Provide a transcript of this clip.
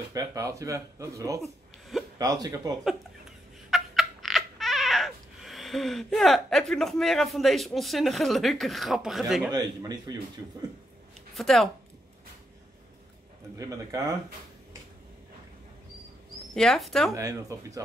Is pech, paaltje weg. Dat is rot. Paaltje kapot. Ja, heb je nog meer aan van deze onzinnige, leuke, grappige dingen? Ja, nog eentje, maar niet voor YouTube. Vertel. Het begint met een K. Ja, vertel. En eindigt op iets